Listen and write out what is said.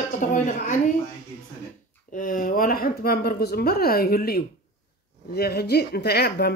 ተኮይኑ ከዓኒ ዋላ ሓንቲ ባምበር ግዝኡ እምበር ይህሉ እዩ። እዚኣ ሕጂ እንታይ እያ?